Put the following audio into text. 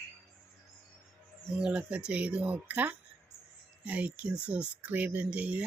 നിങ്ങളൊക്കെ ചെയ്ത് നോക്കുക, ലൈക്കും സബ്സ്ക്രൈബും ചെയ്യുക.